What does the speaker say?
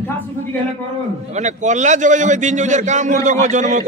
ଶିଖି ଟିକେ ହେଲେ କରବ। ମାନେ କଲା ଯୋଗେ ଯୋଗେ ଦିନ ଯାଉଛେ, କାଁ ମୃଦଙ୍ଗ ଜନ୍ମ।